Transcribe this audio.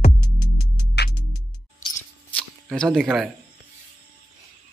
कैसा दिख रहा है?